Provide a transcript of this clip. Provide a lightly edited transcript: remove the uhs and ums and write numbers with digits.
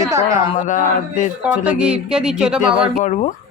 এরপর আমাদের চলে গিয়ে গিফট দেওয়ার পর্ব।